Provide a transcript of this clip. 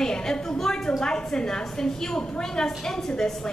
If the Lord delights in us, then he will bring us into this land.